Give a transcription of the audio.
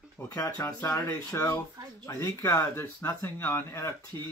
We'll catch on Saturday's show. I think there's nothing on NFT.